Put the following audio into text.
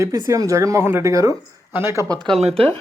AP CM Jaganmohan Reddy గారు అనేక పథకాలను అయితే